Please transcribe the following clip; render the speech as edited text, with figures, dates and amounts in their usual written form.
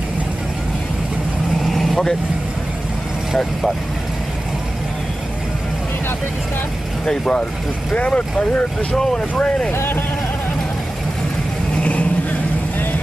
Okay. All right, bye. Did you not bring your stuff? Hey, brought it. Just, damn it, I'm here at the show and it's raining.